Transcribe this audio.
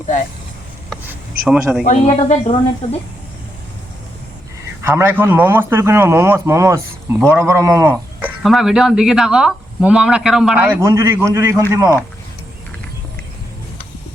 তাই। সমস্যা দেখি। ওই ইয়েটা দে, ড্রোন একটু দে। আমরা এখন মোমোস তৈরি করি, মোমোস মোমোস, বড় বড় মোমো। তোমরা ভিডিও দিকে থাকো, মোমো আমরা কেরম বানাই। আরে গুঞ্জুরি গুঞ্জুরি এখন দিমো।